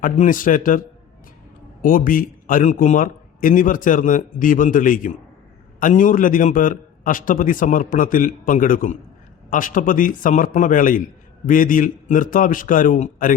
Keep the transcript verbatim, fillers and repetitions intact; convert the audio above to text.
Administrator O B Arunkumar എന്നിവർ ചേർന്ന് ദീപം തെളിയിക്കും. അഞ്ഞൂറിലധികം പേർ അഷ്ടപദി സമർപ്പണത്തിൽ പങ്കെടുക്കും. അഷ്ടപദി സമർപ്പണ വേളയിൽ വേദിയിൽ നൃത്താവിഷ്കാരവും അരങ്ങേറും.